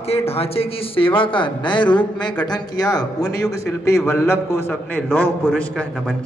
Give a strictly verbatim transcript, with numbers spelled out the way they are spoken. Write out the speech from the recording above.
के ढांचे की सेवा का नए रूप में गठन किया, उन युग शिल्पी वल्लभ को सबने लौह पुरुष का नमन।